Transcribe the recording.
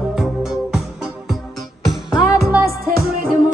I must have read them.